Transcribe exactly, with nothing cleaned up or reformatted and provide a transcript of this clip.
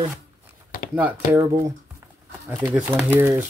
Not terrible. I think this one here is